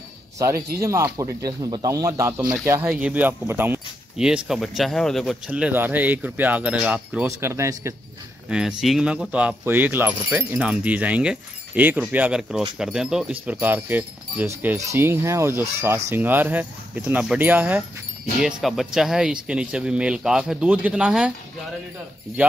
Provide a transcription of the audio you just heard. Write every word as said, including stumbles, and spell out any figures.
सारी चीज़ें मैं आपको डिटेल्स में बताऊंगा। दांतों में क्या है ये भी आपको बताऊंगा। ये इसका बच्चा है और देखो छल्लेदार है। एक रुपया अगर आप क्रॉस कर दें इसके सींग में को तो आपको एक लाख रुपए इनाम दिए जाएंगे। एक रुपया अगर क्रॉस कर दें तो। इस प्रकार के जो इसके सींग हैं और जो साज श्रृंगार है इतना बढ़िया है। ये इसका बच्चा है, इसके नीचे भी मेल काफ है। दूध कितना है? ग्यारह लीटर।